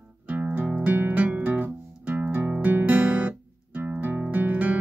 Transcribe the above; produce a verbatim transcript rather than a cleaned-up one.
(no speech)